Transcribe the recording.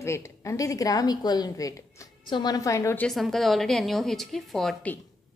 Wait అంటే ఇది gram equivalent wait. So మనం ఫైండ్ అవుట్ చేసాం కదా ఆల్రెడీ ఎన్ఏఓహెచ్కి 40.